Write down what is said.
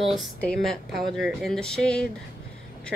Stay Matte Powder in the shade.